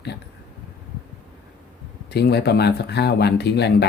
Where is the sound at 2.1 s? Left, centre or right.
Left.